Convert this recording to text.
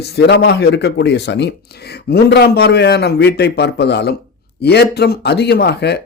ஸ்திரமாக இருக்கக்கூடிய சனி மூன்றாம் பார்வையாக நம் வீட்டை பார்ப்பதாலும் ஏற்றம் அதிகமாக.